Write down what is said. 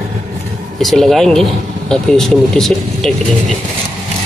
इसे लगाएंगे और फिर इसको मिट्टी से ढक देंगे।